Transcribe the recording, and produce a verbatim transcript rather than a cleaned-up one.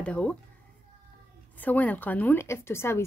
هذا هو، سوينا القانون F تساوي.